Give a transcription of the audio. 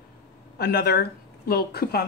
Another little coupon.